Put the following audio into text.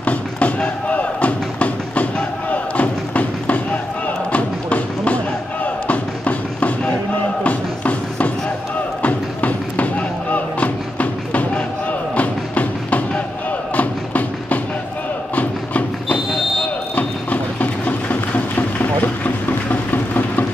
あ、多分これ、この前の A 面と一緒です。そうですか。昨日の A 面と多分一緒じゃないかな。あれ？